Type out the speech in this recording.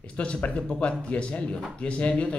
Esto se parece un poco a T.S. Eliot. T.S. Eliot.